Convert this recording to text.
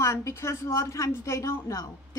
Because a lot of times they don't know.